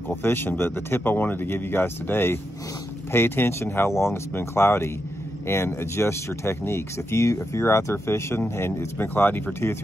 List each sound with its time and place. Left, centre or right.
0.1 s speech: left
9.0 s speech: left